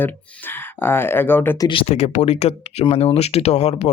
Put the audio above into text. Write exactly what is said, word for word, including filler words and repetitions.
এগারোটা তিরিশ থেকে পরীক্ষা মানে অনুষ্ঠিত হওয়ার পর।